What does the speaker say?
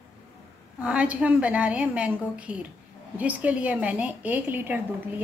आज हम बना रहे हैं मैंगो खीर, जिसके लिए मैंने 1 लीटर दूध लिया।